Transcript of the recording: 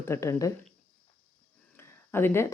കൊടുത്തിട്ടുണ്ട്. അതിന്റെ.